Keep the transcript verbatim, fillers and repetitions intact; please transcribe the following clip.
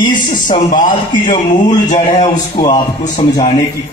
इस संवाद की जो मूल जड़ है उसको आपको समझाने की।